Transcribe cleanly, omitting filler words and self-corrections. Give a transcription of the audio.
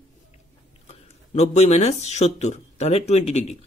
90 minus 70, তাহলে 20 degree.